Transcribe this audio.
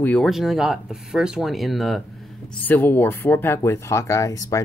We originally got the first one in the Civil War 4-pack with Hawkeye, Spider.